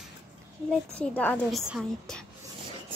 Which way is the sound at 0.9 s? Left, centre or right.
Centre.